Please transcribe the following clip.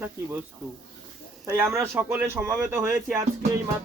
কি বস্তু। তাই আমরা সকলে সমবেত হয়েছি আজকে এই।